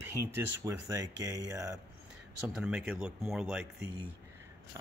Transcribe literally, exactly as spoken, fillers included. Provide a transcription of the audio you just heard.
Paint this with like a uh, something to make it look more like the